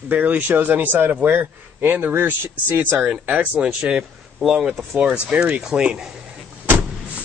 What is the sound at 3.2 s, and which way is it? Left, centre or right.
Speech, right.